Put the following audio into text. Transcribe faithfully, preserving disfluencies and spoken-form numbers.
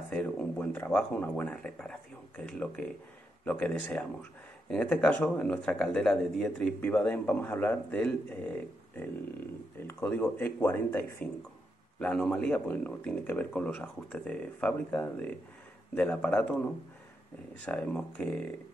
Hacer un buen trabajo, una buena reparación, que es lo que, lo que deseamos. En este caso, en nuestra caldera de Dietrich Vivadent, vamos a hablar del eh, el, el código E cuarenta y cinco. La anomalía, pues, no tiene que ver con los ajustes de fábrica de, del aparato, ¿no? Eh, sabemos que